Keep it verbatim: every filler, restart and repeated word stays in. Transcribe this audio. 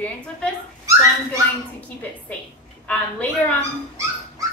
Experience with this, so I'm going to keep it safe. Um, later on.